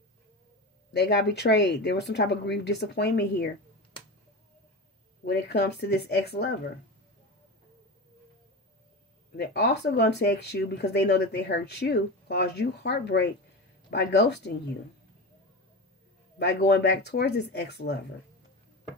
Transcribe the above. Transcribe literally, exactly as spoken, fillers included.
They got betrayed. There was some type of grief, disappointment here when it comes to this ex-lover. They're also gonna text you because they know that they hurt you, caused you heartbreak by ghosting you, by going back towards this ex-lover.